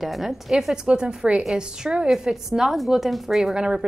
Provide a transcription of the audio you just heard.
Donut. If it's gluten-free, it's true. If it's not gluten-free, we're gonna